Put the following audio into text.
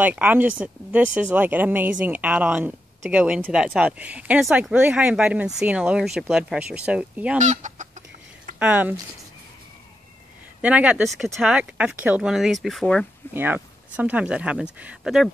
Like, this is like an amazing add-on to go into that salad. And it's like really high in vitamin C and it lowers your blood pressure. So yum. Then I got this Katuk. I've killed one of these before. Yeah, sometimes that happens. But they're